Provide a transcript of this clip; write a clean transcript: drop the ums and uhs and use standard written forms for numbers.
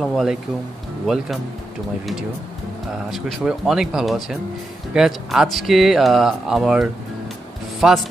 আসসালামু আলাইকুম, welcome to my video. আশা করি সবাই অনেক ভালো আছেন। গাইজ, আজকে আমার ফার্স্ট